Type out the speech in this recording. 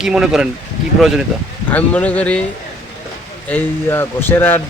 কি মনে করেন, কি প্রয়োজনীয়তা? আমি মনে করি এই ঘোষেরহাট।